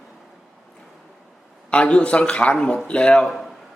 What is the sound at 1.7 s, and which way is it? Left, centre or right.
A man's voice, centre.